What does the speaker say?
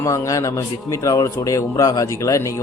ஆமாங்க, நம்ம பிஸ்மி டிராவல்ஸ் உடைய உம்ரா ஹாஜிகளை இன்னைக்கு.